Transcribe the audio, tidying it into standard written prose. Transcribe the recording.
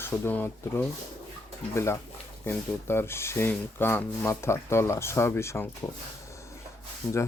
শুধুমাত্র ব্ল্যাক, কিন্তু তার শিং, কান, মাথা, তলা সবই শঙ্খ। যা।